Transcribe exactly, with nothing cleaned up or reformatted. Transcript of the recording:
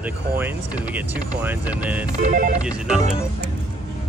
The coins, because we get two coins and then it gives you nothing.